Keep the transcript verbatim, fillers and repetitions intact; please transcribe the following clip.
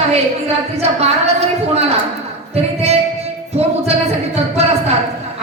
आहे की रात्रीच्या बाराला जरी फोन आला तरी ते फोन उचलण्यासाठी तत्पर असतात.